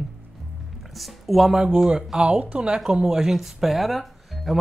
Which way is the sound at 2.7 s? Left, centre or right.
Centre.